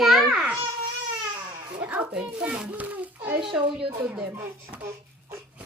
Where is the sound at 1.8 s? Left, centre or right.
Right.